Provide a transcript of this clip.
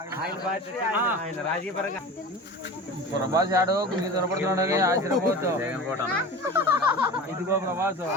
ఆయన పార్టీ ఆయన రాజకీయ పరంగా. ప్రభాస్ ఆడో కొంచెం కనపడుతున్నాడని ఆశ్చర్యపోతావు. ఇదిగో ప్రభాస్.